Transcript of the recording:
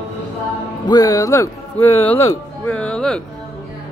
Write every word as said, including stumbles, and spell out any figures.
Willow, Willow, Willow.